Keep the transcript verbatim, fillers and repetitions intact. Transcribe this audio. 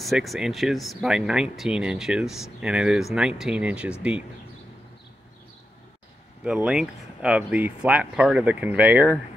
Six inches by nineteen inches, and it is nineteen inches deep. The length of the flat part of the conveyor